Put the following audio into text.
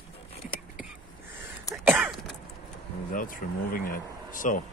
Without removing it. So